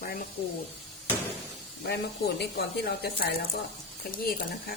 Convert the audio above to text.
ใบมะกรูด ใบมะกรูดนี่ก่อนที่เราจะใส่เราก็ขยี้ก่อนนะคะ